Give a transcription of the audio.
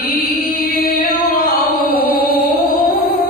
كثيرا.